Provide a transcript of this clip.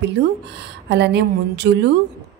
అలానే ముంజులు.